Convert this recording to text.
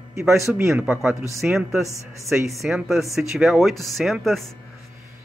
E vai subindo para 400, 600, se tiver 800.